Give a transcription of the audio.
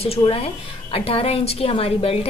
से छोड़ा है। 18 इंच की हमारी बेल्ट।